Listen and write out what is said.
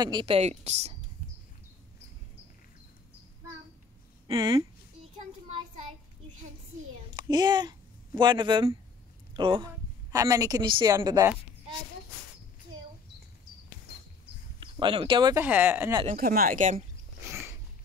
Funky boots. Mum, if you come to my side, you can see them. Yeah, one of them. Or how many can you see under there? Just two. Why don't we go over here and let them come out again?